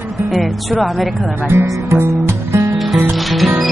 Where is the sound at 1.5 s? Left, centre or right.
Right.